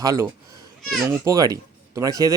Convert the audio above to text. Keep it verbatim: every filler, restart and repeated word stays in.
ভালো এবং উপকারী। তোমরা খেয়ে।